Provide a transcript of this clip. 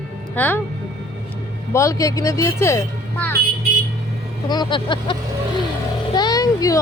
হ্যাঁ বল, কে কিনে দিয়েছে? Thank you.